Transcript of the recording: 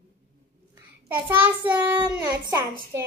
That's awesome. Now it's Sam's turn.